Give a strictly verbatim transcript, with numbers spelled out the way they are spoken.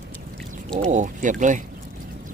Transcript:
โอ้เพียบเลย